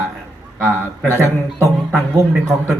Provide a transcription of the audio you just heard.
ก็ แล้วจังต้องตั้งวงเป็นของตน